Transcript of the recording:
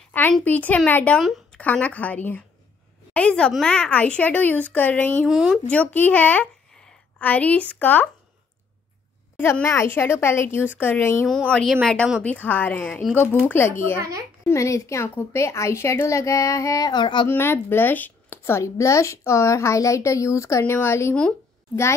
And पीछे madam खाना खा रही हैं। गाइस अब मैं eye shadow use कर रही हूँ जो कि है आयरिस का। अब मैं eye shadow palette use कर रही हूँ और ये मैडम अभी खा रहे हैं, इनको भूख लगी है। मैंने इसकी आंखों पे आई शेडो लगाया है और अब मैं ब्लश और हाइलाइटर यूज़ करने वाली हूँ। गाइस।